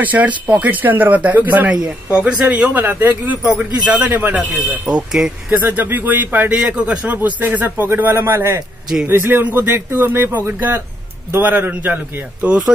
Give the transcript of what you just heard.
Shirts pockets के अंदर बनाई है। पॉकेट सर यूं बनाते हैं क्योंकि पॉकेट की ज्यादा डिमांड आती है सर। ओके। कि सर जब भी कोई पार्टी या कोई कस्टमर पूछते हैं कि सर पॉकेट वाला माल है जी, तो इसलिए उनको देखते हुए हमने ये पॉकेट का दोबारा रन चालू किया। तो दोस्तों।